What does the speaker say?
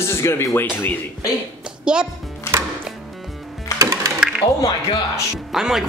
This is going to be way too easy. Ready? Yep. Oh my gosh. I'm like